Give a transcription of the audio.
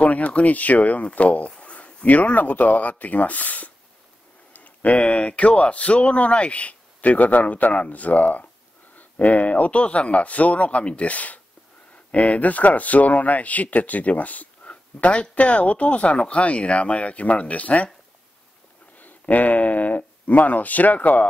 この百人一首を読むといろんなことが分かってきます。今日は周防の内妃という方の歌なんですが、お父さんが周防の神です。ですから周防の内妃ってついています。大体お父さんの官位で名前が決まるんですね。まあ、白河。